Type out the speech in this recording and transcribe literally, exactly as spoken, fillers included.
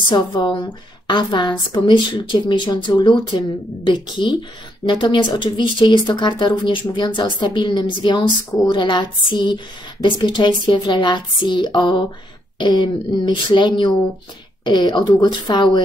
Awans, pomyślcie w miesiącu lutym, byki. Natomiast oczywiście jest to karta również mówiąca o stabilnym związku, relacji, bezpieczeństwie w relacji, o y, myśleniu, y, o długotrwałym.